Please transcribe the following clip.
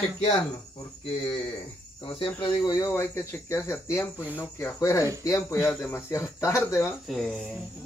Chequearlo, porque como siempre digo yo, hay que chequearse a tiempo y no que afuera de tiempo ya es demasiado tarde, ¿va? Sí.